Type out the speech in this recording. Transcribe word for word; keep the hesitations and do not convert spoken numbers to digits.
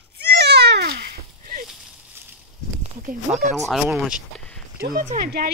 Okay, Fuck, I don't, I don't want to watch. One more time, Daddy.